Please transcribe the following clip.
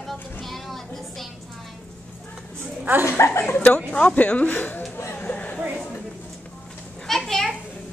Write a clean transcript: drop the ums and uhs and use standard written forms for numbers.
About the piano at the same time. Don't drop him. Back there.